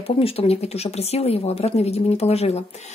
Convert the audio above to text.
Помню, что у меня Катюша просила его, обратно, видимо, не положила.